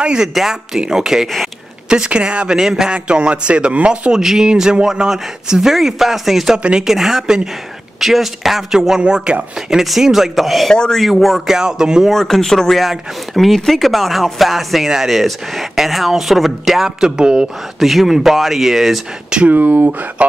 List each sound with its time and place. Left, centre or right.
0.0 s a man's voice: centre
4.2 s speech: centre
4.5 s speech: centre
9.8 s speech: centre
10.7 s speech: centre
11.0 s speech: centre
12.1 s speech: centre
17.7 s speech: centre
19.4 s speech: right